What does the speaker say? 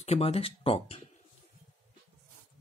उसके बाद है स्टॉक।